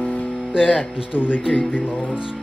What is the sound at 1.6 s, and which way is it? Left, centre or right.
Speech, left.